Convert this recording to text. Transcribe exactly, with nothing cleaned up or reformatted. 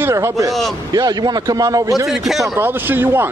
Either, hump it. Well, um, yeah, you want to come on over here? You can talk all the shit you want.